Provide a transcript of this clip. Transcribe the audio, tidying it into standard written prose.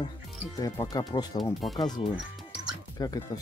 Это я пока просто вам показываю, как это.